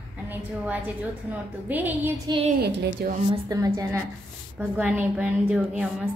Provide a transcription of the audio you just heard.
અને જો આજે ચોથું નોરતું બેહી ગયું છે, એટલે જો મસ્ત મજાના ભગવાને પણ જો કે મસ્ત.